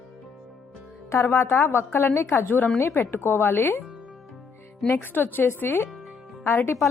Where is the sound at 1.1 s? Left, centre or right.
Left.